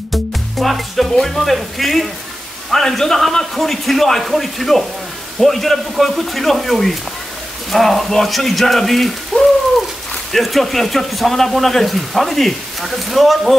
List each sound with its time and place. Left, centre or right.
0.1 s music: centre
1.1 s speech: centre